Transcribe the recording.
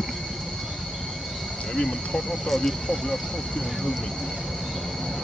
តែវាមិនថតអត់តើវាផុសវាអត់ផុសគេធ្វើមិន។